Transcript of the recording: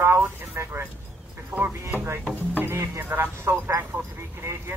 Proud immigrant before being like Canadian, that I'm so thankful to be Canadian.